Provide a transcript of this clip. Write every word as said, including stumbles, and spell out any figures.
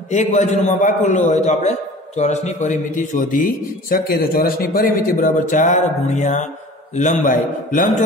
એક બાજુનું માપ આપેલું હોય તો આપણે ચોરસની પરિમિતિ શોધી શકીએ. તો ચોરસની પરિમિતિ બરાબર ચાર ગુણ્યા લંબાઈ. લંબચોરસ.